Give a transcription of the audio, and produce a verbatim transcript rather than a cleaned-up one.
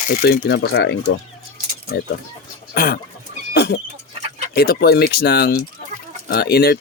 Ito yung pinapakain ko. Ito. Ito po ay mix ng uh, inert.